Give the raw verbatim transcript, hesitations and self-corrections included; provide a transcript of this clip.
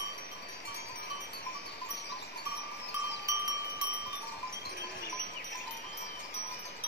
(no speech)